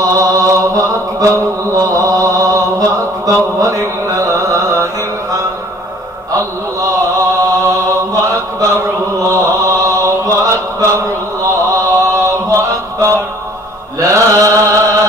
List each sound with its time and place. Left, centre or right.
0.0 s mantra: right
8.1 s chant: right
13.9 s mantra: right